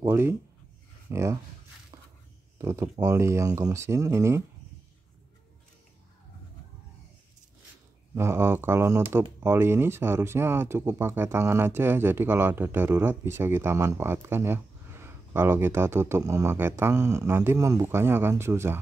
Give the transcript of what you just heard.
Oli ya, tutup oli yang ke mesin ini. Nah, kalau nutup oli ini seharusnya cukup pakai tangan aja ya. Jadi kalau ada darurat bisa kita manfaatkan ya. Kalau kita tutup memakai tang nanti membukanya akan susah.